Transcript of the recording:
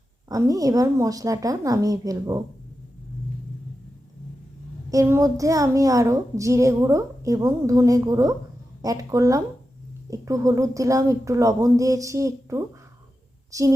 আমি এবার মশলাটা নামিয়ে ফেলবো। এর মধ্যে আমি আরও জিরে গুঁড়ো এবং ধনে গুঁড়ো অ্যাড করলাম, একটু হলুদ দিলাম, একটু লবণ দিয়েছি, একটু চিনি।